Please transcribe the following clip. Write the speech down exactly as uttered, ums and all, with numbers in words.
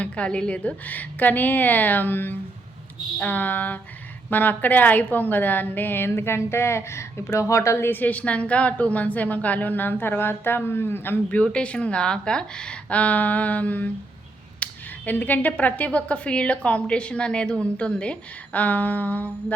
ఖాళీ లేదు. కానీ మనం అక్కడే ఆగిపోం కదా అండి. ఎందుకంటే ఇప్పుడు హోటల్ తీసేసినాక టూ మంత్స్ ఏమో ఖాళీ ఉన్నాను. తర్వాత బ్యూటీషియన్ కాక, ఎందుకంటే ప్రతి ఒక్క ఫీల్డ్లో కాంపిటీషన్ అనేది ఉంటుంది.